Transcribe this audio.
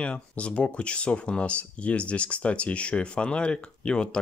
Сбоку часов у нас есть здесь, кстати, еще и фонарик. И вот